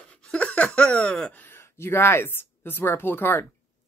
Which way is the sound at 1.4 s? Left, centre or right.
Left.